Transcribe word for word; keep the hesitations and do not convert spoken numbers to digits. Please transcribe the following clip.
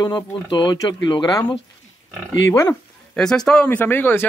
uno punto ocho kilogramos. Y bueno, eso es todo, mis amigos.